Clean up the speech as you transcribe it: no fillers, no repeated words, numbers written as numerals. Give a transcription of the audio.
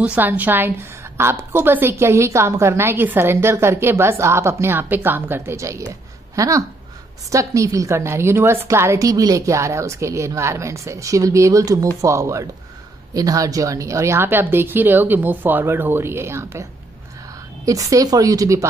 Sunshine. आपको बस एक यही काम करना है कि सरेंडर करके बस आप अपने आप पे काम करते जाइए, है ना। स्टक नहीं फील करना है। यूनिवर्स क्लैरिटी भी लेके आ रहा है उसके लिए एनवायरमेंट से। She will be able to move forward in her journey. और यहाँ पे आप देख ही रहे हो कि मूव फॉरवर्ड हो रही है यहाँ पे। It's safe for you to be.